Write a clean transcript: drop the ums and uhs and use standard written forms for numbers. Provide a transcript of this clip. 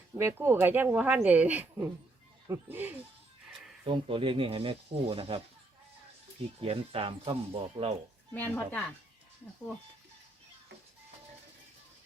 แม่กู้ก็ยังบ่ทันได้ ส่งตัวเลขนี่ให้แม่คู่นะครับ ที่เขียนตามคำบอกเล่า แม่นพอจ้าแม่ครู